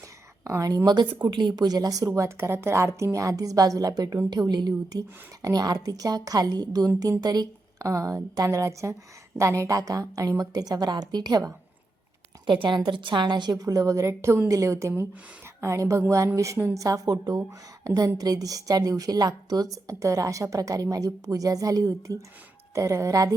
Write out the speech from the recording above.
आणि मगच कुठलीही पूजेला सुरुवात करा. तर आरती मी आधीच बाजूला पेटून ठेवलेली होती आणि आरतीच्या खाली 2-3 तरी तांदळाच्या दाणे टाका आणि मग त्याच्यावर आरती ठेवा. त्याच्यानंतर छान असे फुलं वगैरे ठेवून दिले होते मी. आणि भगवान विष्णूंचा फोटो धनत्रयोदशीच्या दिवशी लागतोच. तर अशा प्रकारे माझी पूजा झाली होती. तर राधे.